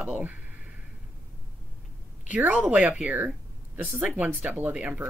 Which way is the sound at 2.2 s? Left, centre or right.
Right.